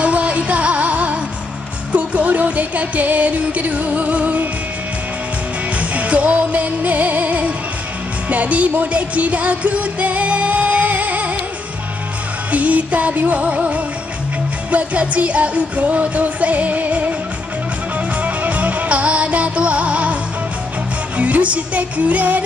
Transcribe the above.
乾いた心で駆け抜ける。ごめんね、何もできなくて。痛みを分かち合うことさえあなたは許してくれ。